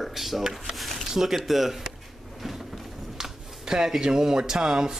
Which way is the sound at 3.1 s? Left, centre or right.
Centre.